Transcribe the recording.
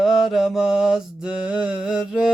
Yaramazdır.